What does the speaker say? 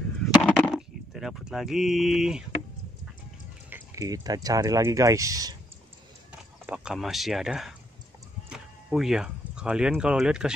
Kita dapat lagi. Kita cari lagi guys. Apakah masih ada? Oh iya, kalian kalau lihat kasih.